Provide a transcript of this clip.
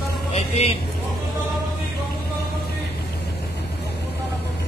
এই 3।